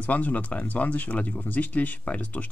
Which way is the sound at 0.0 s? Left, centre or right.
Left.